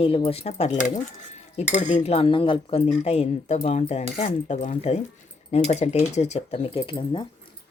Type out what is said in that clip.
నీళ్ళు పోసినా పర్లేదు. ఇప్పుడు దీంట్లో అన్నం కలుపుకొని తింటే ఎంత బాగుంటుంది అంటే అంత బాగుంటుంది. నేను కొంచెం టేస్ట్ చూసి చెప్తాను మీకు ఎట్లుందో.